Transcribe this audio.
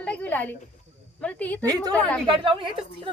लघवीला आली मला ती इथं मी तो गाडी लावून हेच.